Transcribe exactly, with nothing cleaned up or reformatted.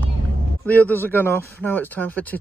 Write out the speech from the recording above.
The others are gone off. Now it's time for tea.